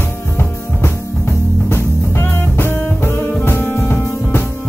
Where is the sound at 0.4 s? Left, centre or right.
Left.